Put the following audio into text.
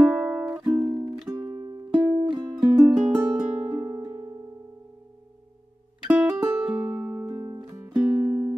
(no speech)